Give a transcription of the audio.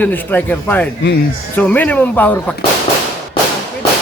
Striker fired. So minimum power pack.